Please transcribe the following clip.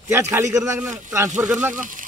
ત્યાં જ ખાલી કરી નાખ ને, ટ્રાન્સફર કરી નાખ ને.